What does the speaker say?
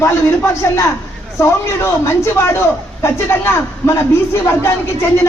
వాళ్ళు విరూపాక్షన్న సౌమ్యుడు, మంచివాడు, ఖచ్చితంగా మన బీసీ వర్గానికి చెందిన.